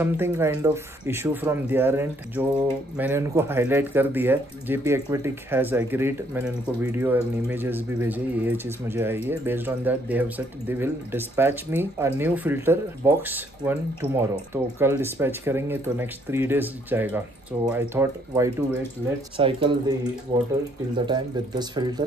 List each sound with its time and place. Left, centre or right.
0.0 s speech: centre